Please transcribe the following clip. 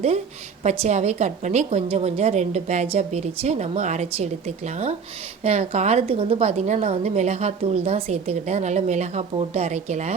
பச்சையாகவே cut பண்ணி கொஞ்சம் கொஞ்சம் 2 பேட்சாக பிரித்து நம்ம அரைச்சி எடுத்துக்கலாம். காரத்துக்கு வந்து பார்த்திங்கன்னா நான் வந்து மிளகாத்தூள் தான் சேர்த்துக்கிட்டேன். அதனால் மிளகாய் போட்டு அரைக்கலை.